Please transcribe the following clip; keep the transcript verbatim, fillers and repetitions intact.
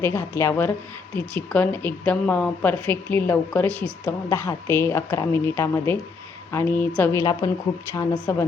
घातल्यावर ते चिकन एकदम परफेक्टली लवकर शिजतं दहा ते अकरा मिनिटामध्ये आणि चवीला पण खूप छान असं बन.